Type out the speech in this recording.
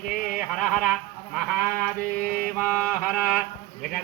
Hara Hara Mahadeva Hara.